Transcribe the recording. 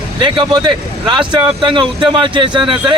లేకపోతే రాష్ట్ర వ్యాప్తంగా ఉద్యమాలు చేసైనా సరే.